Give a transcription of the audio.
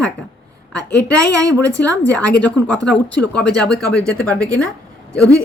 থাকা। আর এটাই আমি বলেছিলাম যে আগে যখন কথাটা উঠছিল কবে যাবে, কবে যেতে পারবে কিনা, যে অভি।